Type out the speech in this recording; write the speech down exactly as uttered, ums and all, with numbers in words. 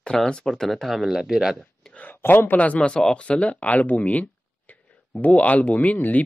Transportini ta'minlab beradi. Qon plazmasi oqsili albumin. Bu albumin.